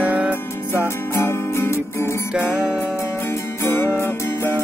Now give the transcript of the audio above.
Saat dibuka kembali.